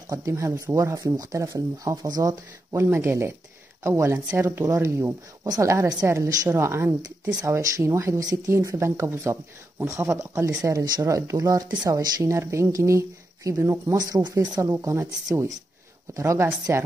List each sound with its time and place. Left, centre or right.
0.2 s speech: right
2.7 s speech: right
4.6 s speech: right
7.2 s speech: right
10.6 s speech: right
11.7 s speech: right
16.2 s speech: right